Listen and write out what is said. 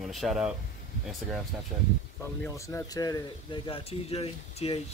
Want to shout out Instagram, Snapchat? Follow me on Snapchat at that guy TJ,